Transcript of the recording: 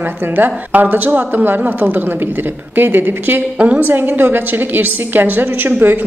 Istiqamətində ardıcıl addımların atıldığını bildirib. Qeyd edib ki, onun zəngin dövlətçilik irsi gənclər üçün böyük